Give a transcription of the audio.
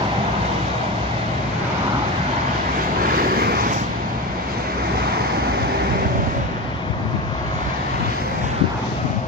(no speech)